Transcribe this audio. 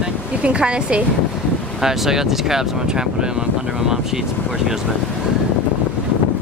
You can kind of see. Alright, so I got these crabs. I'm gonna try and put them under my mom's sheets before she goes to bed.